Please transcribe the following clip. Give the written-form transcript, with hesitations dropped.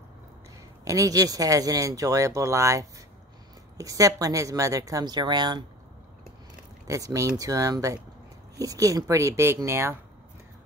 And he just has an enjoyable life. Except when his mother comes around. That's mean to him, but he's getting pretty big now.